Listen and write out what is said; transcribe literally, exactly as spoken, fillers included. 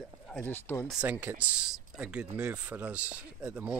I just don't think it's a good move for us at the moment.